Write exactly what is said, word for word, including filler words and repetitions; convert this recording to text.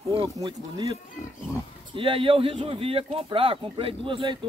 Porco muito bonito. E aí eu resolvi comprar, comprei duas leitoas.